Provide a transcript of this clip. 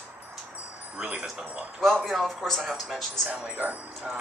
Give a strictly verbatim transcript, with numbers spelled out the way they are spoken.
Really has done a lot. Well, you know, of course I have to mention Sam Wagar.